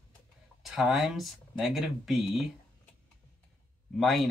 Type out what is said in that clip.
times negative b minus.